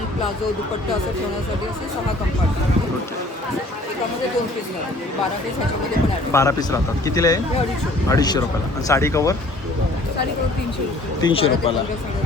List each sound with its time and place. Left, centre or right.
6.3 s speech: centre
11.2 s speech: centre